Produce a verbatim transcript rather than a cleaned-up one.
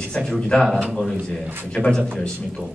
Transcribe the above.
식사 기록이다라는 거를 이제 개발자들이 열심히 또.